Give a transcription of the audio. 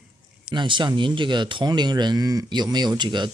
那像您这个同龄人有没有这个？